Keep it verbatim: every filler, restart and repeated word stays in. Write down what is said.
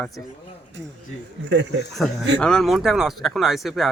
আছে। আমার মনটা এখন এখন আইএসএফে।